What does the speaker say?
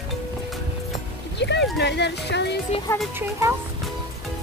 Did you guys know that Australia Zoo had a treehouse?